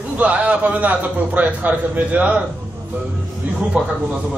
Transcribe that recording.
Ну да, я напоминаю, это был проект Харьков Медиа. И группа, как у нас называется?